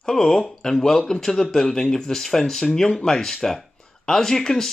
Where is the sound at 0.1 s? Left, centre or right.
Centre.